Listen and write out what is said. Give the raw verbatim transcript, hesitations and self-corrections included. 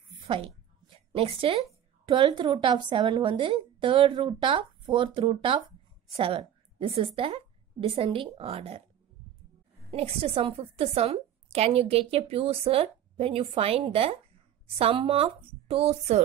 five. Next twelfth root of seven வந்து third root of fourth root of seven. This is the descending order. Next sum, fifth sum. Can you get a pure surd when you find the sum of two surds?